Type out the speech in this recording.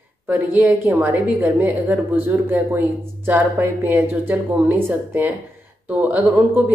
पर यह है कि हमारे भी घर में अगर बुजुर्ग हैं, कोई चारपाई पे हैं जो चल घूम नहीं सकते हैं, तो अगर उनको भी।